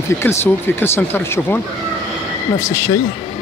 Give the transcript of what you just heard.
في كل سوق، في كل center تشوفون نفس الشيء.